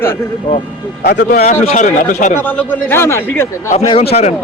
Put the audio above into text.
আচ্ছা, তো আপনি সারেন, আপনি সারেন। না না, ঠিক আছে। আপনি এখন সারেন।